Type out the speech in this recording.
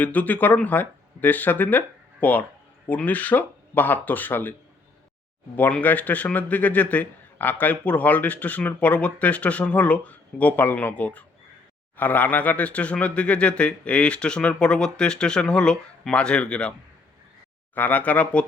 বিদ্যুতীকরণ হয় দেশ স্বাধীনের পর 1972 সালে। বনগাঁ স্টেশনের দিকে যেতে আকাইপুর হল্ট স্টেশনের পরবর্তী স্টেশন হলো গোপালনগর। আর রানাঘাট স্টেশনের দিকে যেতে এই স্টেশনের পরবর্তী স্টেশন হলো মাঝের গ্রাম। কারা কারা।